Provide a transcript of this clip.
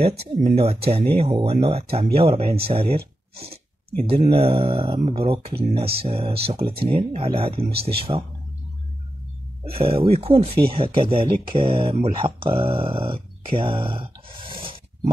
من النوع الثاني هو النوع تاع 140 سرير. إذن مبروك للناس سوق الاثنين على هذا المستشفى، ويكون فيه كذلك ملحق.